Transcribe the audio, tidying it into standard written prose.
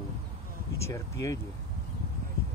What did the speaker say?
I cierpienie.